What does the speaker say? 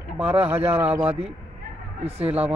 12,000 आबादी इससे लाभ।